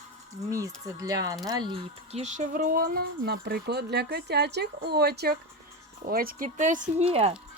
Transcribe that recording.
Місце для наліпки шеврона, наприклад, для котячих очок. Очки теж є.